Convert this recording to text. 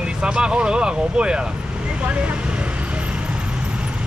300块就好啊，5尾啊啦。